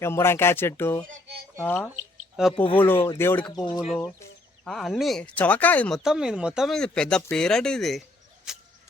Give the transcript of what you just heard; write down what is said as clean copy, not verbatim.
మురంకాయ చెట్టు, పువ్వులు, దేవుడికి పువ్వులు, అన్నీ చవక. ఇది మొత్తం ఇది పెద్ద పేరట ఇది.